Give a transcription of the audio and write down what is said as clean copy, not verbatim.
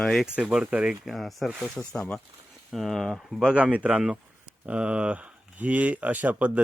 एक से बडकर एक. सर, तसंच थांबा. बघा मित्रांनो, ही अशा पद्धती.